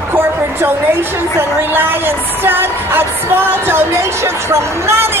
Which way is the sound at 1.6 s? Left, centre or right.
Right.